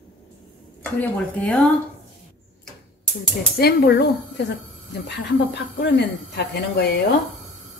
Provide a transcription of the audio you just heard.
끓여볼게요. 이렇게 센 불로 해서 좀 한번 팍 끓으면 다 되는 거예요.